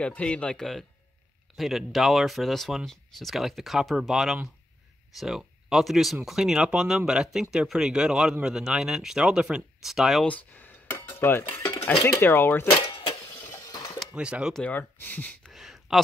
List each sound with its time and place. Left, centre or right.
0.0 s speech: centre
10.2 s cutlery: left
12.0 s speech: left
13.2 s a sound: left
14.1 s speech: centre
14.6 s speech: left
15.5 s a sound: centre